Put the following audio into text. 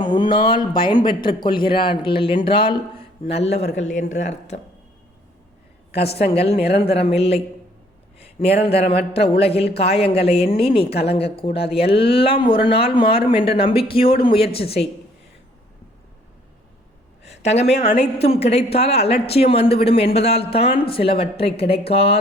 உன்னால் பயன்பெற்றுக் கொள்கிறார்கள் என்றால் நல்லவர்கள் என்று அர்த்தம். கஷ்டங்கள் நிரந்தரம் இல்லை. நிரந்தரமற்ற உலகில் காயங்களை எண்ணி நீ கலங்கக்கூடாது. எல்லாம் ஒரு நாள் மாறும் என்ற நம்பிக்கையோடு முயற்சி செய். தங்கமே, அனைத்தும் கிடைத்தால் அலட்சியம் வந்துவிடும் என்பதால் தான் சிலவற்றை கிடைக்காத.